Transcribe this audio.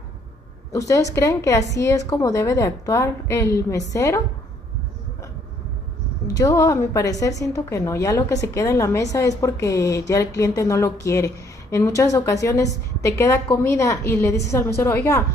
¿Ustedes creen que así es como debe de actuar el mesero? Yo, a mi parecer, siento que no. Ya lo que se queda en la mesa es porque ya el cliente no lo quiere. En muchas ocasiones te queda comida y le dices al mesero, oiga,